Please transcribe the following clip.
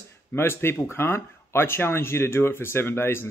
Most people can't. I challenge you to do it for 7 days and